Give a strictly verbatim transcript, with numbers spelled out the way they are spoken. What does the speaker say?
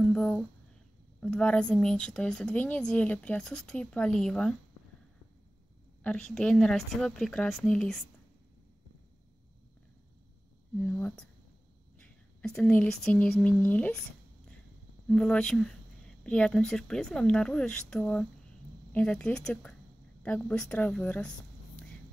Он был в два раза меньше, то есть за две недели при отсутствии полива орхидея нарастила прекрасный лист. Вот. Остальные листья не изменились. Было очень приятным сюрпризом обнаружить, что этот листик так быстро вырос.